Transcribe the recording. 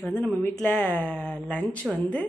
வந்து நம்ம வீட்டில் லன்ச் வந்து.